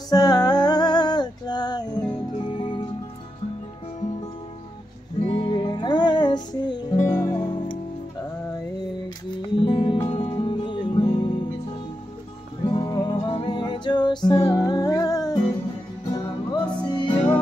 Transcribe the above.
साथ लाएगी, फिर न ऐसी रात आएगी। यूं हमें जो साथ।